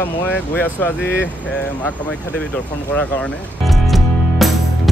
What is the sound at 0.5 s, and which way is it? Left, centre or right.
Speech, centre.